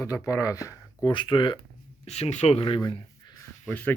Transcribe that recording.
Фотоапарат коштує 700 гривень. Ось такий.